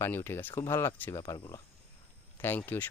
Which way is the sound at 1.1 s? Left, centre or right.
Left.